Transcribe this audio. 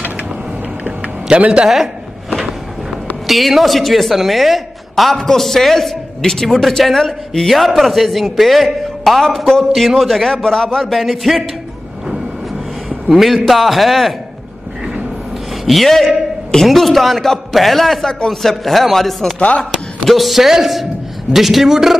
क्या मिलता है? तीनों सिचुएशन में आपको sales, distributor channel या परचेजिंग पे आपको तीनों जगह बराबर बेनिफिट मिलता है। ये हिंदुस्तान का पहला ऐसा कॉन्सेप्ट है हमारी संस्था जो सेल्स, डिस्ट्रीब्यूटर।